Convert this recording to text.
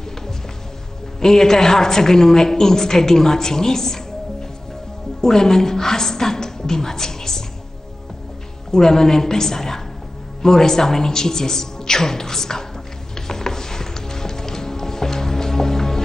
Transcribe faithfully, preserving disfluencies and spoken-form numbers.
Եթե հարցը գնում է ինձ թե դիմացինիս, ուրեմն հաստատ դիմացինիս։ Ուրեմն այնպես արա, որ այս ամեն ինչից ես չոր դուրս գամ։